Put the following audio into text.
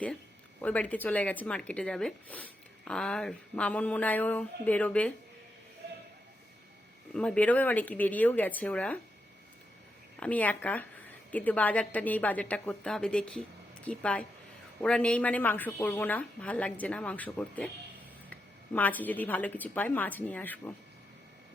ওই বাড়িতে চলে গেছে, মার্কেটে যাবে। আর মামন মোনায়ও বেরোবে, বেরোবে মানে কি বেরিয়েও গেছে ওরা। আমি একা, কিন্তু বাজারটা নেই, বাজারটা করতে হবে, দেখি কি পাই। ওরা নেই মানে মাংস করব না, ভাল লাগছে না মাংস করতে। মাছই যদি ভালো কিছু পাই মাছ নিয়ে আসবো।